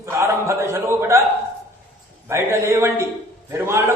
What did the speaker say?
ప్రారంభ దశలో కూడా బయట లేవండి. పెరుమాళ్ళ.